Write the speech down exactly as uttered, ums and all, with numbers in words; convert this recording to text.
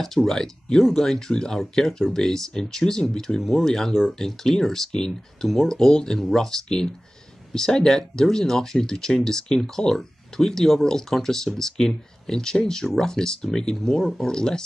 Left to right, you're going through our character base and choosing between more younger and cleaner skin to more old and rough skin. Beside that, there is an option to change the skin color, tweak the overall contrast of the skin, and change the roughness to make it more or less.